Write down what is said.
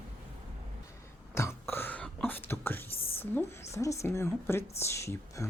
Так, автокрісло. Зараз ми його причіпимо.